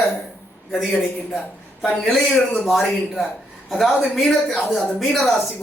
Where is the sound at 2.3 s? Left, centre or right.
Left.